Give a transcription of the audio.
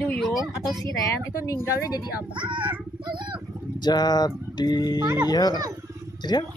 Duyung atau siren itu ninggalnya jadi apa? Jadi ya, jadi apa?